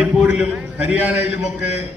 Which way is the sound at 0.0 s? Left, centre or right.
Centre.